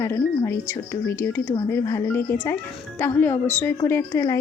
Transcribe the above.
কারণে আমার এই ছোট্ট ভিডিওটি তোমাদের ভালো লেগে যায়, তাহলে অবশ্যই করে একটা লাইক।